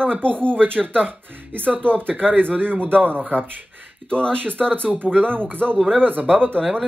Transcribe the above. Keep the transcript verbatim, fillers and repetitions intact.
Е по-хубаво вечерта. И сега той аптекар е извадил и му дал едно хапче. И то нашия старец се го погледал и му казал: добре бе, за бабата няма ли